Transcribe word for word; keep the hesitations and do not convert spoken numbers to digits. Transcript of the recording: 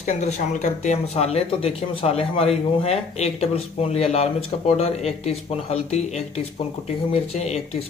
इसके अंदर शामिल करते हैं मसाले। तो देखिए मसाले हमारे यूं हैं, एक टेबल स्पून लिया लाल मिर्च का पाउडर, एक टीस्पून हल्दी, एक टीस्पून कुटी हुई मिर्चें, एक टीस्पून।